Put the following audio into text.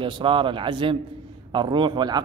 الإصرار، العزم، الروح والعقل.